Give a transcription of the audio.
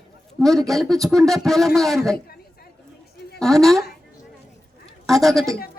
మీరు గెలిపించుకుంటే పూలమ్మ గారిదే, అవునా? అదొకటి.